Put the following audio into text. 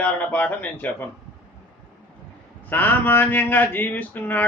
పాఠం నేను చెప్పను. సామాన్యంగా జీవిస్తున్నాడు.